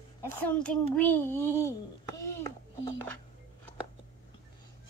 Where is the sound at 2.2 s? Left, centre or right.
Centre.